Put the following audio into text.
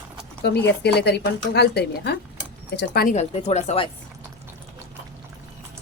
कमी गॅस केले तरी पण तो घालतोय मी. हा, त्याच्यात पाणी घालतोय थोडासा वायस.